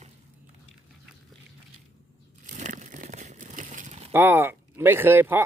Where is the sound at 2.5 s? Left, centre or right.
Right.